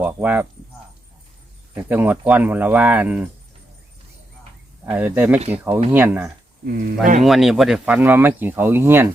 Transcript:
บอกว่า ตั้งแต่งวดก้อนหมดละว่าอัน ได้ไม่กินเขาวเฮียนนะ วันนี้งวดนี้บ่ได้ฝันว่าไม่กินเขาวเฮียน